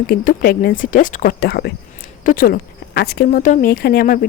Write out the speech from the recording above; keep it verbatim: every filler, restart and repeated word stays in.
কিন্তু pregnancy test করতে হবে। তো চলুন, আজকের মতো আমি এখানে আমার।